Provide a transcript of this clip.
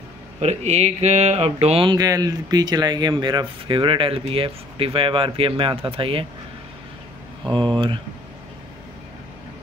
और एक अब डॉन का LP चलाएंगे, मेरा फेवरेट LP है, 45 RPM में आता था ये। और।